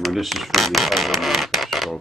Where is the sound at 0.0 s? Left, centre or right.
Centre.